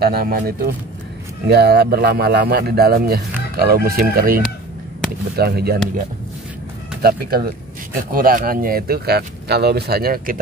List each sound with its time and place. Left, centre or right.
0.0 s speech: right
7.0 s speech: right